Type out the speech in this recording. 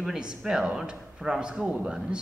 Expelled from school.